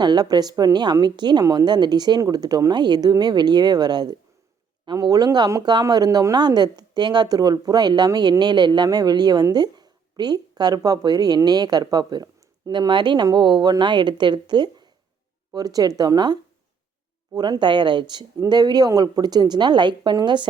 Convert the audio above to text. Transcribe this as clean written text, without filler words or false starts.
நல்லா ப்ரெஸ் பண்ணி அமுக்கி நம்ம வந்து அந்த டிசைன் கொடுத்துட்டோம்னா எதுவுமே வெளியவே வராது. நம்ம ஒழுங்காக அமுக்காமல் இருந்தோம்னா அந்த தேங்காய் துருவல் பூரா எல்லாமே எண்ணெயில் எல்லாமே வெளியே வந்து இப்படி கருப்பாக போயிடும், எண்ணெயே கருப்பாக போயிடும். இந்த மாதிரி நம்ம ஒவ்வொன்றா எடுத்து எடுத்து பொரிச்சு எடுத்தோம்னா பூரன் தயாராகிடுச்சு. இந்த வீடியோ உங்களுக்கு பிடிச்சிருந்துச்சின்னா லைக் பண்ணுங்கள்.